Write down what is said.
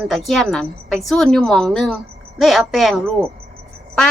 ตะเคียนนั่นไปซูนอยู่หม่องหนึ่ง เลยเอาแป้งลูบ